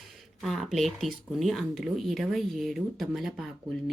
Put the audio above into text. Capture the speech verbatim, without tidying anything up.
ఆ ప్లేట్ తీసుకుని అందులో ఇరవై ఏడు తమలపాకుల్ని.